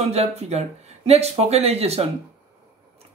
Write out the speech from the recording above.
The figure. Next, vocalization.